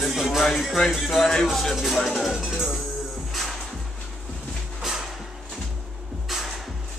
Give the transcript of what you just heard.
It's gonna drive you crazy, so I hate when shit be like that.